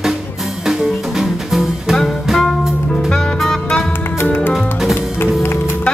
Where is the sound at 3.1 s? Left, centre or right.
Centre.